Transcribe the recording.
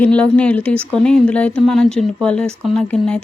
గిన్నెలోకి నీళ్లు తీసుకొని ఇందులో అయితే మనం జున్ను పాలు వేసుకున్న గిన్నె అయితే.